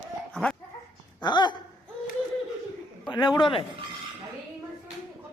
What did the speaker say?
હા, લે ઉડો લે.